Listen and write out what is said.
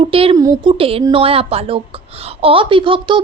মুকুটে নয়া পালক। অবিভক্ত।